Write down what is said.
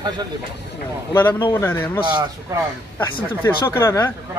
حاجة اللي بغا. والله لا منورنا هنايا منص. شكرا. أحسن تمثيل، شكرا. ها.